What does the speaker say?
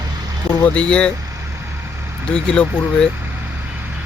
পূর্ব দিকে 2 কিলো পূর্বে।